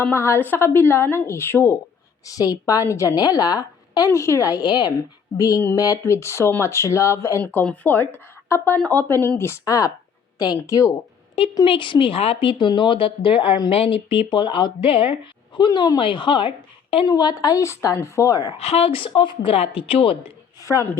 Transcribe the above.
Pagmamahal sa kabila ng issue. Say pa ni Janella, "And here I am, being met with so much love and comfort upon opening this app. Thank you. It makes me happy to know that there are many people out there who know my heart and what I stand for. Hugs of gratitude." From